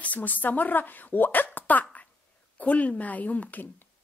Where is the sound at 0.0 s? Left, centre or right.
Left.